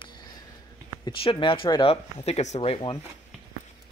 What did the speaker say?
It should match right up. I think it's the right one.